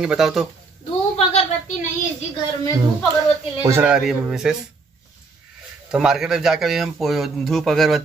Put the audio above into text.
बताओ तो। धूप अगरबत्ती नहीं है जी घर में, धूप अगरबत्ती लेना। पोछा लगा रही है मिसेस। तो मार्केट में जाकर भी हम धूप अगरबत्ती।